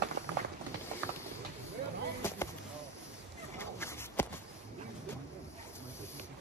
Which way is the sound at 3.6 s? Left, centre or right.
Centre.